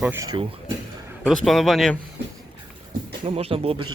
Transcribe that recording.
Kościół. Rozplanowanie, no można byłoby.